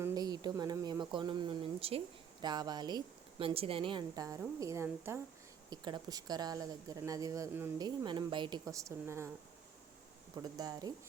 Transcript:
నుండి ఇటు మనం యమకోణం నుంచి రావాలి, మంచిదని అంటారు. ఇదంతా ఇక్కడ పుష్కరాల దగ్గర నది నుండి మనం బయటికి వస్తున్న ఇప్పుడు దారి.